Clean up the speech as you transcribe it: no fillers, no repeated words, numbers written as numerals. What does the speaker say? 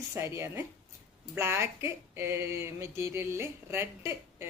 സാരിയാണ്. ബ്ലാക്ക് മെറ്റീരിയലിൽ റെഡ്.